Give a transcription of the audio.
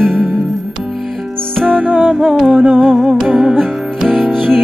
そのもの。